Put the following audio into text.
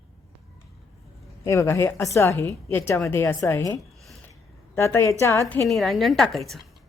हे बघा, हे असं आहे, याच्यामध्ये असं आहे. तर आता याच्यात हे निरांजन टाकायचं.